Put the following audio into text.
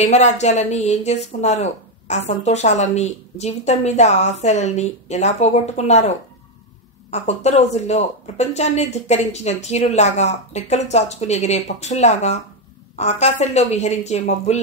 ప్రేమరాజ్యాలన్నీ ఏం చేసుకున్నారో, ఆ సంతోషాలన్నీ, జీవితం మీద ఆ ఆశలన్నీ ఎలా పోగొట్టుకున్నారో. ఆ కొత్త రోజుల్లో ప్రపంచాన్ని ధిక్కరించిన ధీరుల్లాగా, రెక్కలు చాచుకుని ఎగిరే పక్షుల్లాగా, ఆకాశంలో విహరించే మబ్బుల్లా.